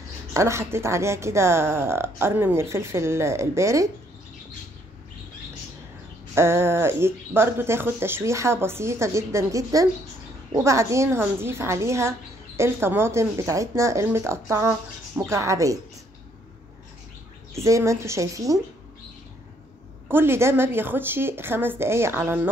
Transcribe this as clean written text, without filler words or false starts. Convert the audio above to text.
أنا حطيت عليها كده قرن من الفلفل البارد، برضو تاخد تشويحة بسيطة جدا جدا. وبعدين هنضيف عليها الطماطم بتاعتنا المتقطعة مكعبات زي ما أنتم شايفين. كل ده ما بياخدش 5 دقايق على النار.